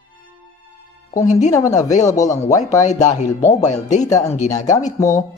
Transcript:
Kung hindi naman available ang Wi-Fi dahil mobile data ang ginagamit mo,